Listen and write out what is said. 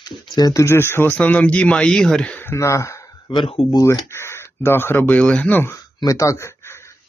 Це тут же ж в основному Діма і Ігор на верху були, дах робили. Ну, ми так.